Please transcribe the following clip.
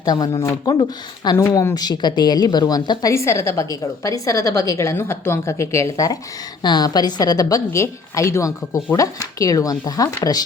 ಅರ್ಥವನ್ನು ನೋಡಿಕೊಂಡು ಅನುವಂಶಿಕತೆಯಲ್ಲಿ ಬರುವಂಥ ಪರಿಸರದ ಬಗೆಗಳನ್ನು 10 ಅಂಕಕ್ಕೆ ಕೇಳ್ತಾರೆ. ಪರಿಸರದ ಬಗ್ಗೆ 5 ಅಂಕಕ್ಕೂ ಕೂಡ ಕೇಳುವಂತಹ ಪ್ರಶ್ನೆ.